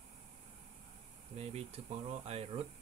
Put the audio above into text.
Maybe tomorrow I root.